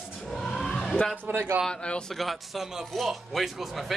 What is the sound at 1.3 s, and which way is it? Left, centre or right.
Speech, right.